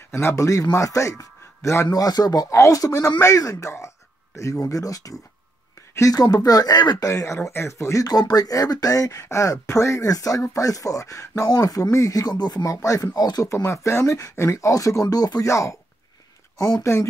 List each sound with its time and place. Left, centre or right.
0.1 s a man's voice: left
0.4 s a man's voice: left
1.9 s speech: left
2.5 s speech: left
3.6 s speech: left
7.4 s speech: left
10.0 s speech: left
15.4 s speech: left